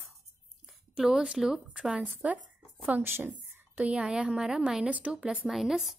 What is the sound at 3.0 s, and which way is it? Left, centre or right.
Speech, right.